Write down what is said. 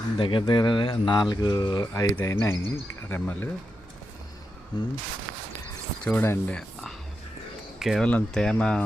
దగ్గర దగ్గర 4-5 అయినాయి రెమ్మలు. చూడండి, కేవలం తేమ.